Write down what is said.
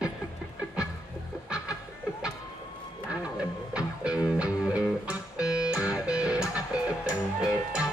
(no speech)